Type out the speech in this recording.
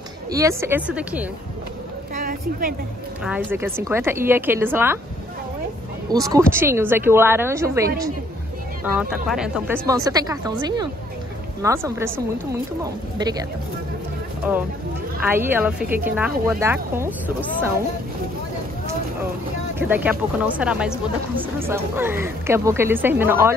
E esse daqui? Tá 50. Ah, esse aqui é 50. E aqueles lá? Os curtinhos aqui, o laranja e o verde. 40. Ah, tá 40. É um preço bom. Você tem cartãozinho? Nossa, é um preço muito, muito bom. Obrigada. Ó, aí ela fica aqui na Rua da Construção. Ó, que daqui a pouco não será mais Rua da Construção. Daqui a pouco eles terminam. Olha.